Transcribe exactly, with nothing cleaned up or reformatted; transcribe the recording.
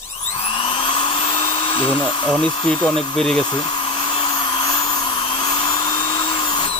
দেখুন, এখন স্পিড অনেক বেড়ে গেছে।